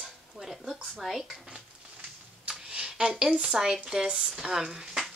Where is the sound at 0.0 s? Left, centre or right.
Centre.